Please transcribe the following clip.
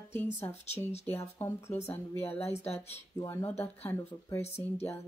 Things have changed. They have come close and realized that you are not that kind of a person. They are